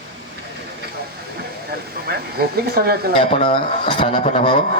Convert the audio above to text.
घेतली की सगळ्याचे? आपण स्थानापन्न व्हावं.